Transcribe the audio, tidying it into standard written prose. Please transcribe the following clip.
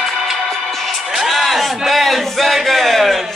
Last 10 seconds!